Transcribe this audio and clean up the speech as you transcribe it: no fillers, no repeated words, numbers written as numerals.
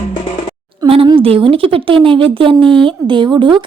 మనం దేవునికి పెట్టే నైవేద్యాన్ని దేవుడు.